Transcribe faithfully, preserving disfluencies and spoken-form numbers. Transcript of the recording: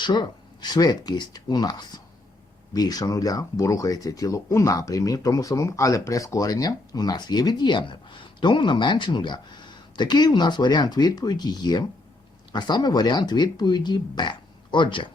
Що швидкість у нас більша нуля, бо рухається тіло у напрямі тому самому, але прискорення у нас є від'ємним, тому воно менше нуля. Такий у нас варіант відповіді є, а саме варіант відповіді Б. Отже,